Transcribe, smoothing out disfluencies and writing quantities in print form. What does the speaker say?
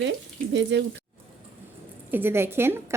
ভেজে উঠ। এই যে দেখেন।